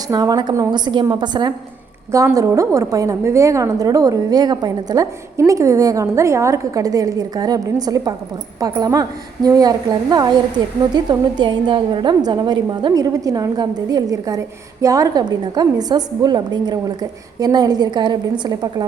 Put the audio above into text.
நான் வணக்கம், நான் உங்கள் சுகியம்மா பேசுகிறேன். காந்தரோடு ஒரு பயணம், விவேகானந்தரோட ஒரு விவேக பயணத்தில் இன்றைக்கி விவேகானந்தர் யாருக்கு கடிதம் எழுதியிருக்காரு அப்படின்னு சொல்லி பார்க்க போகிறோம். பார்க்கலாமா? நியூயார்க்லேருந்து 1895வது வருடம் ஜனவரி மாதம் 24ஆம் தேதி எழுதியிருக்காரு. யாருக்கு அப்படின்னாக்கா மிஸ்ஸஸ் புல் அப்படிங்கிறவங்களுக்கு. என்ன எழுதியிருக்காரு அப்படின்னு சொல்லி பார்க்கலாம்.